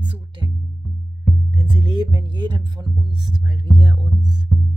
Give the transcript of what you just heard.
Zudecken. Denn sie leben in jedem von uns, weil wir uns